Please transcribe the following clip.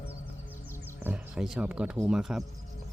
ใครชอบก็โทรมาครับ